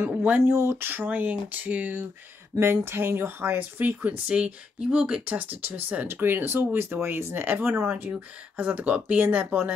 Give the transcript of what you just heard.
When you're trying to maintain your highest frequency, you will get tested to a certain degree, and it's always the way, isn't it? Everyone around you has either got a bee in their bonnet.